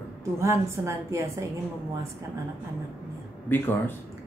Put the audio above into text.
Tuhan senantiasa ingin memuaskan anak-anaknya. Because